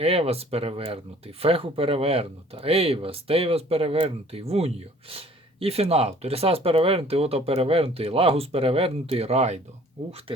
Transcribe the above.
Евас перевернутий, Феху перевернута, Ейвас, Тейвас перевернутий, Вуньо. І фінал. Турісас перевернутий, Ото перевернутий, Лагус перевернутий, Райдо. Ух ти.